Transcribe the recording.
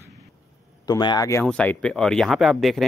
तो मैं आ गया हूँ साइट पे और यहाँ पे आप देख रहे हैं।